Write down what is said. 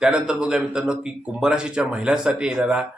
त्यानंतर बघूया मित्रांनो की कुंभराशीच्या महिलांसाठी येणारा.